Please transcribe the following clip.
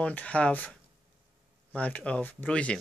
Don't have much of bruising.